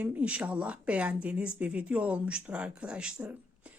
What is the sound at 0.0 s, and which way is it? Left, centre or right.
A woman's voice, centre.